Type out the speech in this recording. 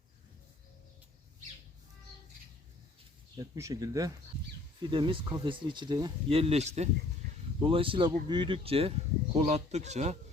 Evet, bu şekilde fidemiz kafesin içine yerleşti. Dolayısıyla bu büyüdükçe, kol attıkça